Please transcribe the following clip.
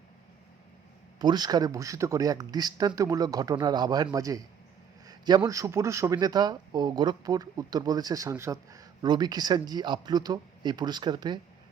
পুরস্কারে ভূষিত করে এক দৃষ্টান্তমূলক ঘটনার আবহের মাঝে যেমন সুপুরুষ অভিনেতা ও গোরখপুর উত্তরপ্রদেশের সাংসদ রবি কিষানজি আপ্লুত এই পুরস্কার পেয়ে।